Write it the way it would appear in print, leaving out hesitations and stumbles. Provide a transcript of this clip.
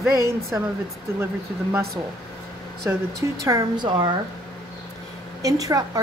Vein, some of it's delivered through the muscle. So the two terms are intra.